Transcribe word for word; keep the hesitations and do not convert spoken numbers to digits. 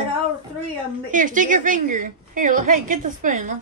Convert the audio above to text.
All three of them. Here, stick your finger. Here, hey, get the spoon.